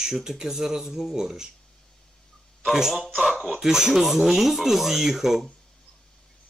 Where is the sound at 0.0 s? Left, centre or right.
Centre.